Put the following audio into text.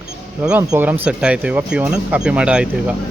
ಇವಾಗ ಒಂದು program set ಆಯಿತು. ಇವಾಗ P1 copy ಮಾಡಾಯಿತು ಈಗ.